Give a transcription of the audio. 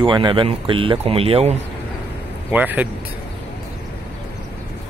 وأنا بنقل لكم اليوم واحد.